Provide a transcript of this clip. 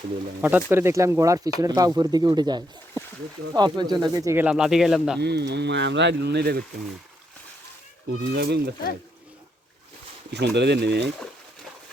হঠাৎ করে দেখলাম ঘোড়ার পিছনের পা উপরের দিকে উঠে যায়। অল্পের জন্য বেঁচে গেলাম, লাথি গেলাম না। আমরা এটা করতাম প্রথম যাবেন কি সুন্দর দেন নেমে।